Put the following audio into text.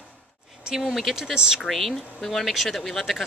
Team, when we get to this screen, we want to make sure that we let the customer